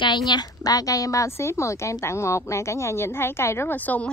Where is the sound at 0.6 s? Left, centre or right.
Left.